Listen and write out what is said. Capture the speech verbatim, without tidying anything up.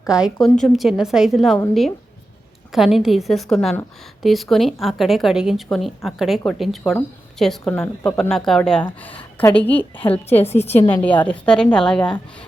కాయ కొంచెం చిన్న సైజులా ఉంది కానీ తీసేసుకున్నాను. తీసుకొని అక్కడే కడిగించుకొని అక్కడే కొట్టించుకోవడం చేసుకున్నాను. పాపం నాకు ఆవిడ కడిగి హెల్ప్ చేసి ఇచ్చిందండి. ఎవరు ఇస్తారండి అలాగా.